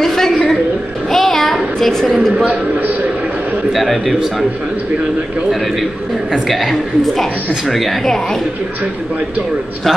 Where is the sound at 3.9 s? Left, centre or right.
Centre.